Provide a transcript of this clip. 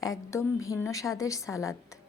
একদম ভিন্ন স্বাদের সালাদ।